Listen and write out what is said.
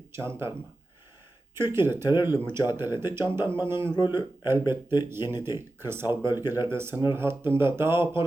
Jandarma. Türkiye'de terörle mücadelede jandarmanın rolü elbette yeni değil. Kırsal bölgelerde, sınır hattında, dağ.